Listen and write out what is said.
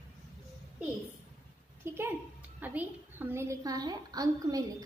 30। ठीक है, अभी हमने लिखा है अंक में लिखा।